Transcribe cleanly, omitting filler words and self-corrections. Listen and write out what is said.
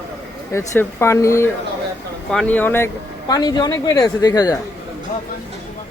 হচ্ছে পানি, পানি অনেক, পানি যে অনেক বেড়ে আছে দেখা যায়।